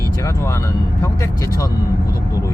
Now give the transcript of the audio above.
제가 좋아하는 평택 제천 고속도로.